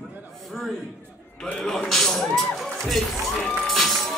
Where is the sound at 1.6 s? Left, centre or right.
Centre.